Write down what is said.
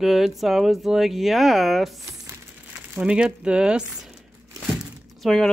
Good. So I was like, yes, let me get this. So I got a